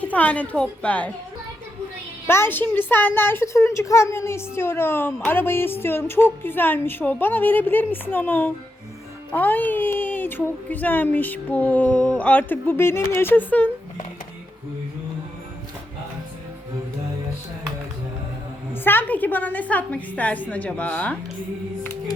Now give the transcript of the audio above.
İki tane top ver. Ben şimdi senden şu turuncu kamyonu istiyorum. Arabayı istiyorum. Çok güzelmiş o. Bana verebilir misin onu? Ay, çok güzelmiş bu. Artık bu benim, yaşasın. Sen peki bana ne satmak istersin acaba?